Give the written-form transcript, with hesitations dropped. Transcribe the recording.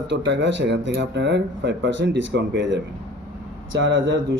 টাকা, সেখান থেকে আপনারা 5% ডিসকাউন্ট পেয়ে যাবেন। 4200।